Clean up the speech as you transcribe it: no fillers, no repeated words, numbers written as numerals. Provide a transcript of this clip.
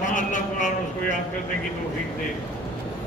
अल्लाह कुरान उसको याद करने की तौफीक दे।